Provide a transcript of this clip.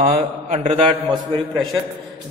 Under the atmospheric pressure.